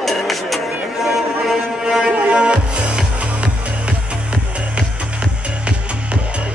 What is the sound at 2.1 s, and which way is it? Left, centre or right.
Music, right.